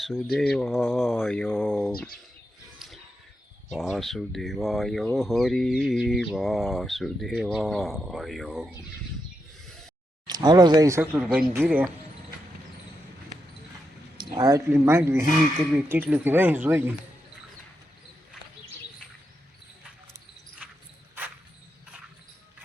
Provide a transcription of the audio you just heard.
વાસુદેવાય વાસુદેવાય હરિ વાસુદેવાય. હાલો જઈ સતુરભાઈ ઘીરે. આ એટલી માંડવી હિમી કરવી, કેટલીક રહી જોઈએ.